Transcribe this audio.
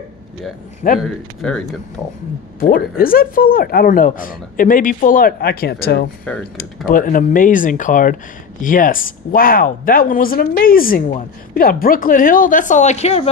Yeah. That very, very good pull. Border, is that full art? I don't know. I don't know. It may be full art. I can't tell. Very good card. But an amazing card. Yes. Wow. That one was an amazing one. We got Brooklet Hill. That's all I care about.